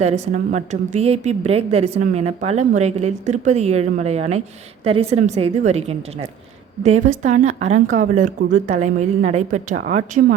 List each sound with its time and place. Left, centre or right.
0.0 s a woman's voice: right